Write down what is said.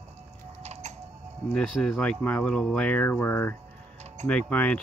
And this is like my little lair where I make my